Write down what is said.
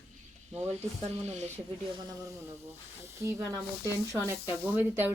Mobile টিপবার মনে হলে সে video বানাবার মনে হবো। আর কি বানাবো টেনশন একটা, ঘুমে দিতে।